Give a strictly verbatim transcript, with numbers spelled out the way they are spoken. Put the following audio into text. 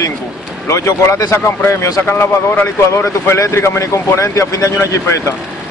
Los chocolates sacan premios, sacan lavadora, licuadora, estufa eléctrica, mini componente y a fin de año una jipeta.